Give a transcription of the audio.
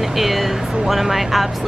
Is one of my absolute